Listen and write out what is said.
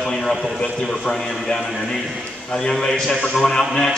Clean her up a little bit through her front end and down underneath. The young ladies heifer going out next.